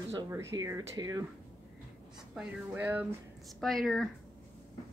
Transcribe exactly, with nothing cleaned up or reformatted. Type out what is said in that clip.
Over here too. Spider web, spider.